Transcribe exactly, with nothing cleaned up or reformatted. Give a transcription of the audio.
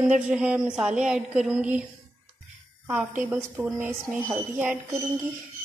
अंदर जो है मसाले ऐड करूँगी। Half table spoon में इसमें हल्दी ऐड करूँगी।